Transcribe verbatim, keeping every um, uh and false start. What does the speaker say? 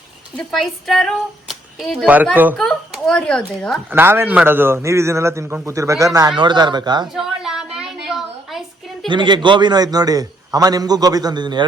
ಇದು five star, ಇದು ಪರ್ಕು. ಓರಿಯೋದು ಇದು. ನಾವೇನ್ ಮಾಡೋದು? ನೀವ್ ಇದನ್ನೆಲ್ಲ ತಿನ್ಕೊಂಡ್ ಕೂತಿರ್ಬೇಕಾದ್ರೆ ನಾನ್ ನೋಡ್ತಾ ಇರ್ಬೇಕಾ? ಜೋಳ, mango, ice cream. ನಿಮಗೆ ಗೋಬಿನೂ ಐತ್ ನೋಡಿ ಅಮ್ಮ, ನಿಮ್ಗೂ ಗೋಬಿ ತಂದಿದ್ದೀನಿ.